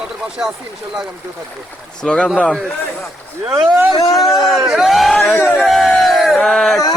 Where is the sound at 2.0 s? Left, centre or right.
Centre.